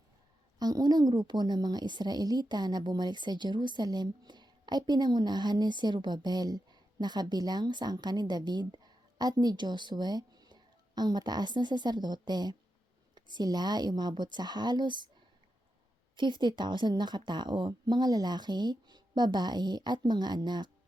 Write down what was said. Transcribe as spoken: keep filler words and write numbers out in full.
Ang unang grupo ng mga Israelita na bumalik sa Jerusalem ay pinangunahan ni Zerubbabel na kabilang sa angkan ni David at ni Josue, ang mataas na saserdote. Sila ay umabot sa halos fifty thousand na katao, mga lalaki, babae at mga anak.